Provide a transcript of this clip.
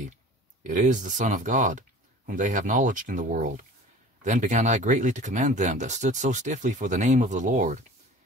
It is the Son of God, whom they have knowledged in the world. Then began I greatly to commend them that stood so stiffly for the name of the Lord.